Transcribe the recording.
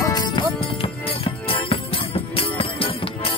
(no speech)